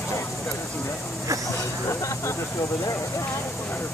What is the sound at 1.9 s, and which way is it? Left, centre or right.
Speech, left.